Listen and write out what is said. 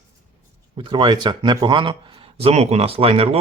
Відкривається непогано. Замок у нас liner lock.